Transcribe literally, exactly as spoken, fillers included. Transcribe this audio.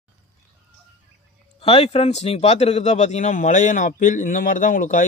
Hi friends, நீங்கள் பார்த்துருக்கிறதா பார்த்தீங்கன்னா Malaiyan apple. இந்த மாதிரி தான் உங்களுக்கு காய்.